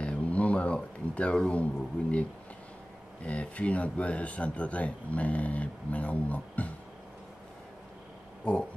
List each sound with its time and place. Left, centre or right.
0.0 s a sound: centre
1.1 s speech: centre
3.3 s speech: centre
8.5 s speech: centre